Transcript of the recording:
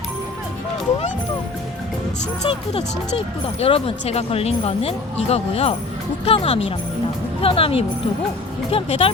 너무 이뻐. 진짜 이쁘다, 진짜 이쁘다. 여러분, 제가 걸린 거는 이거고요. 우편함이랍니다. 우편함이 모토고 우편 배달.